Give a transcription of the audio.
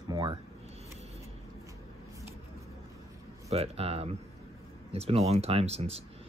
More. But it's been a long time since